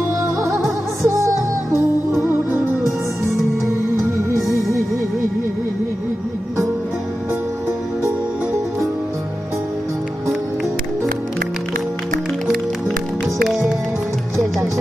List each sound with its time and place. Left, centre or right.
0.2 s music: right
4.3 s music: right
13.5 s music: centre